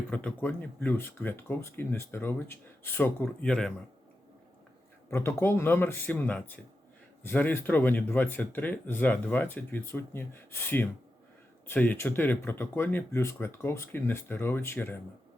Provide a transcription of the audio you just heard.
Протокольні плюс Квятковський, Нестерович, Сокур, Єрема. Протокол номер 17. Зареєстровані 23, за 20, відсутні 7. Це є 4 протокольні плюс Квятковський, Нестерович, Єрема.